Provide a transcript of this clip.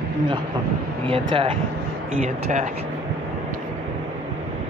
No, he attack. He attack.